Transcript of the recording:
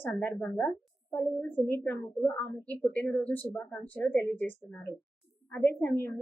సందర్భంగా పలువురు సినీ ప్రముఖులు ఆమెకి పుట్టినరోజు శుభాకాంక్షలు తెలియజేస్తున్నారు. అదే సమయంలో.